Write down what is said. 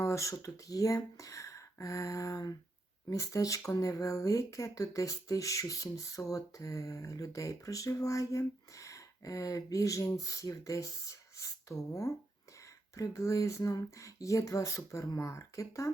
Що тут є. Містечко невелике, тут десь 1700 людей проживає, біженців десь 100 приблизно. Є два супермаркета.